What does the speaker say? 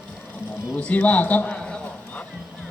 มาดูซิว่าครับ